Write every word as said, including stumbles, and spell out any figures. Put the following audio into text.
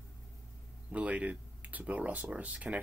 related to Bill Russell or is connected.